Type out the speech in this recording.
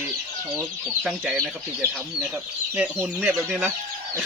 ผมตั้งใจนะครับที่จะทำนะครับเนี่ยหุ่นเนี่ยแบบนี้นะ